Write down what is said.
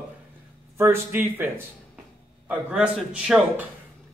First defense, aggressive choke.